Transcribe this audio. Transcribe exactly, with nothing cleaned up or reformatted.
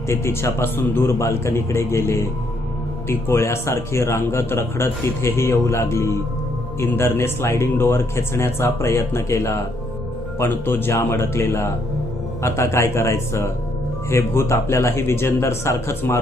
ते तिच्यापासून दूर बाल्कनीकडे गेले. ती कोळ्यासारखी रांगत रखडत तिथेही येऊ लागली. इंदरने स्लायडिंग डोअर खेचण्याचा प्रयत्न केला, पण तो जाम अडकलेला. आता काय करायचं? हे भूत आपल्यालाही विजेंदर सारखंच मारू.